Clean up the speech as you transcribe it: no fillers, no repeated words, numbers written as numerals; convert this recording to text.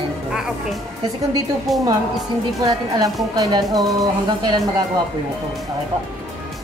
Ah, okay. Kasi kung dito po ma'am, is hindi po natin alam kung kailan o hanggang kailan magagawa po yung code. Okay po.